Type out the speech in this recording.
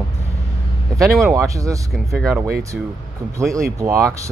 If anyone watches this can figure out a way to completely block so